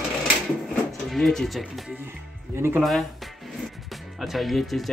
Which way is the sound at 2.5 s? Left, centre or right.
Right.